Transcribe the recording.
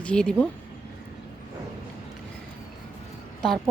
ভিজিয়ে দিব। তারপর।